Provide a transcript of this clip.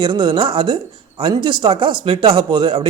இருந்ததுன்னா அது 5 ஸ்டாக்காக ஸ்ப்ளிட் ஆக போகுது. அப்படி.